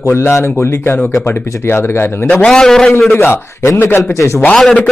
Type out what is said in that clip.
കൊല്ലാനും കൊല്ലിക്കാനും ഒക്കെ പഠിപ്പിച്ചിട്ട് യാതൊരു കാര്യം. നിന്റെ വാൾ ഉറയിലിടുക എന്ന് കൽപ്പിച്ച യേശു വാളെടുക്കുന്ന.